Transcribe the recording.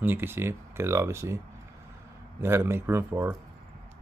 And you can see, because obviously they had to make room for her.